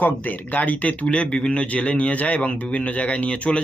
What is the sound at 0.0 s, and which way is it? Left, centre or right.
A man's voice, left.